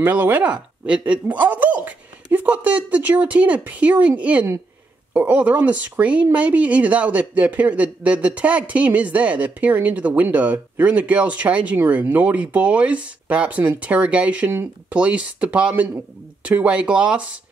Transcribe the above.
Meloetta. Oh, look! You've got the Giratina peering in. Or they're on the screen, maybe? Either that or they're peering. The tag team is there. They're peering into the window. They're in the girls' changing room. Naughty boys. Perhaps an interrogation, police department, two-way glass.